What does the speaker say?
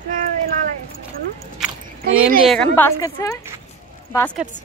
ఏం చేయకండి. బాస్కెట్స్.